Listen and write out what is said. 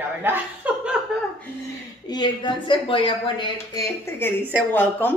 ¿Verdad? Y entonces voy a poner este que dice welcome.